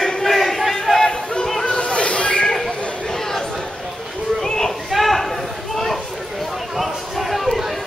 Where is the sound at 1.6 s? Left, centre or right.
Left.